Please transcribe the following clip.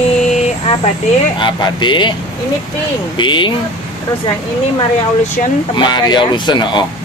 Ini batik. Batik. Ini pink. Pink. Terus yang ini Maria Olution. Maria Olution, oh.